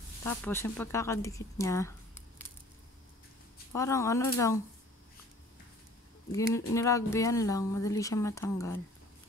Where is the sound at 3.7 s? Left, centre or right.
Centre.